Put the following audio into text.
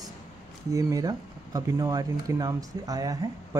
ये मेरा अभिनव आर्यन के नाम से आया है।